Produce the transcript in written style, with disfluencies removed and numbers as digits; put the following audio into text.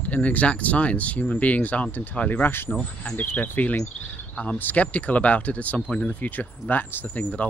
An exact science. Human beings aren't entirely rational, and if they're feeling skeptical about it at some point in the future, that's the thing that